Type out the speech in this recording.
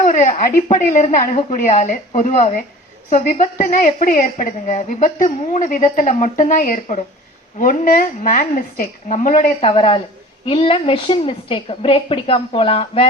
ஒரு அடிப்படையில இருந்து அணுகக்கூடிய ஆளு பொதுவாவே. சோ விபத்துனா எப்படி ஏற்படுதுங்க? விபத்து 3 விதத்துல மட்டும்தான் ஏற்படும். ஒண்ணு மேன் மிஸ்டேக், நம்மளுடைய தவறால். இல்ல machine mistake, break பிடிக்காம போலாம், வேற.